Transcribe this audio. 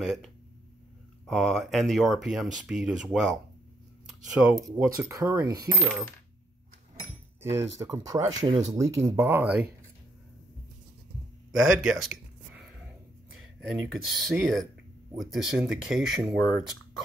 And the RPM speed as well. So what's occurring here is the compression is leaking by the head gasket. And you could see it with this indication where it's